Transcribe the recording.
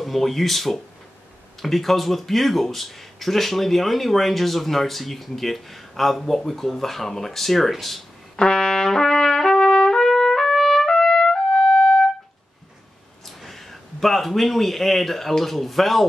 More useful, because with bugles, traditionally the only ranges of notes that you can get are what we call the harmonic series. But when we add a little vowel